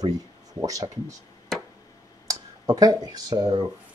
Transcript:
Every 4 seconds. Okay, so